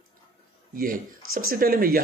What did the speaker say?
ये सबसे पहले मैं।